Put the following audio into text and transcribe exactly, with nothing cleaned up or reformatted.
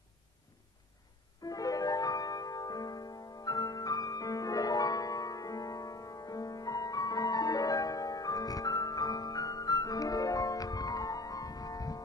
(no speech)